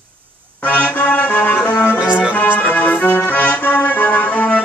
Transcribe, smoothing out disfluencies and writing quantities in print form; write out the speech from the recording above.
Good. Now release the other one. Start the other one.